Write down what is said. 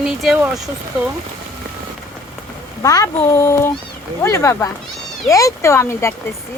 নিজেও অসুস্থ। বাবু, বলে বাবা, এই তো আমি ডাকতেছি।